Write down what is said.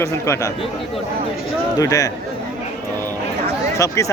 করছেন কয়টা? দুইটা। ও, সব কি?